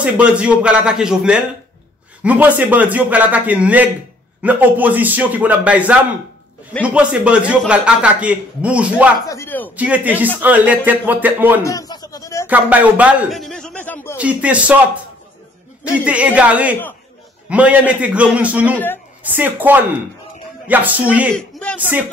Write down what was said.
Panse bandi yo pral atake Jovenel? Nou panse bandi yo pral atake nèg nan opozisyon ki konn ap bay zam? Nou panse bandi yo pral atake boujwa ki rete jis anlè tèt mòn, kap ba yo bal? Kite sòt, kite egare, manyen mete granmoun sou nou. Se kòn y ap souye, se.